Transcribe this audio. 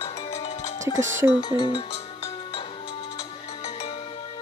Take a survey.